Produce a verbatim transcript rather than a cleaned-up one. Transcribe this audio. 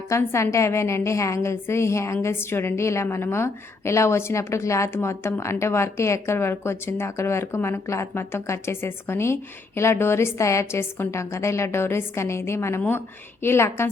లక్కన్స్ అంటే అవేనండి హ్యాంగిల్స్. ఈ హ్యాంగిల్స్ చూడండి, ఇలా మనము ఇలా వచ్చినప్పుడు క్లాత్ మొత్తం అంటే వర్క్ ఎక్కడి వరకు వచ్చిందో అక్కడి వరకు మనం క్లాత్ మొత్తం కట్ చేసేసుకొని ఇలా డోరీస్ తయారు చేసుకుంటాం కదా. ఇలా డోరీస్ అనేది మనము ఈ లక్కన్స్.